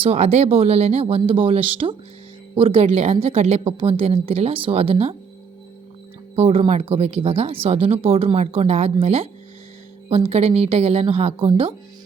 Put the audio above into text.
So ಅದೇ ಬೌಲಲ್ಲೇ ಒಂದು ಬೌಲಷ್ಟು ಹುರ್ಗಡ್ಲೆ, ಅಂದರೆ ಕಡಲೆಪಪ್ಪು ಅಂತ ಏನಂತೀರಲ್ಲ, ಸೊ ಅದನ್ನು ಪೌಡ್ರು ಮಾಡ್ಕೋಬೇಕು ಇವಾಗ. ಸೊ ಅದನ್ನು ಪೌಡ್ರು ಮಾಡ್ಕೊಂಡು ಆದಮೇಲೆ ಒಂದು ಕಡೆ ನೀಟಾಗಿ ಎಲ್ಲನೂ ಹಾಕ್ಕೊಂಡು.